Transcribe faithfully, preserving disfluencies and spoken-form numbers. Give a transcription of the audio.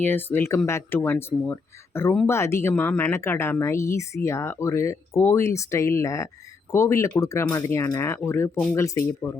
Yes, welcome back to once more. ரொம்ப அதிகமாக மெனக்கடாமல் ஈஸியாக ஒரு கோவில் ஸ்டைலில் கோவிலில் கொடுக்குற மாதிரியான ஒரு பொங்கல் செய்ய போகிறோம்.